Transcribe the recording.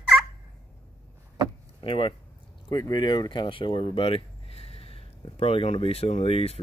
Anyway, quick video to kind of show everybody. There's probably going to be some of these for